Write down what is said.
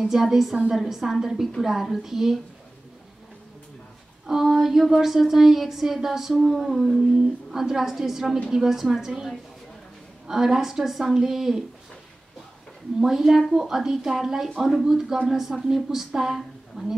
ज्यादै सान्दर्भिक कुराहरू थिए। यो वर्ष चाहिँ 110औँ अन्तर्राष्ट्रिय श्रमिक दिवसमा चाहिँ राष्ट्रसङ्घले महिलाको अधिकारलाई अनुभूत गर्न सक्ने पुस्ता भन्ने।